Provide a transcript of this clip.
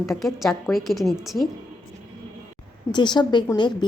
টাকে চাক করে কেটে নিচ্ছি। যেসব বেগুনের